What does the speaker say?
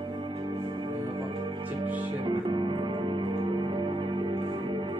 Ayo kok chip shit.